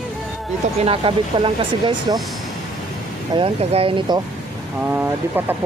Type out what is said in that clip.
Dito kinakabit pa lang kasi guys, no? Ayan, kagaya nito. Di pa tapos.